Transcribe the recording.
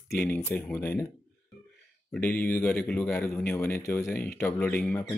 Cleaning चाहिँ हुँदैन। Daily use गरेको लुगाहरू धुने हो भने त्यो चाहिँ टप लोडिङमा पनि।